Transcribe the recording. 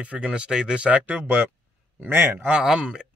If you're going to stay this active, but man, I'm